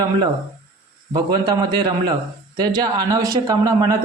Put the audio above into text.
रमलं, भगवंतामध्ये रमलं, तर ज्या अनावश्यक कामना मनात.